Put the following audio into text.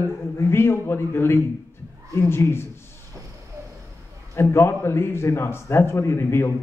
Revealed what he believed in Jesus. And God believes in us. That's what he revealed.